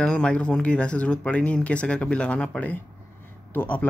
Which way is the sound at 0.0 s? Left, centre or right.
Centre.